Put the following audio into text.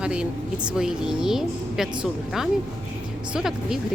Маргарин від своєї лінії 500 грамів 42 гривні.